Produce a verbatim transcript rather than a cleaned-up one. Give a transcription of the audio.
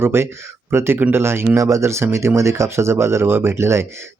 रुपये प्रति क्विंटल हा हिंगणा बाजार समितीमध्ये कापसाचा बाजारभाव भेटलेला आहे.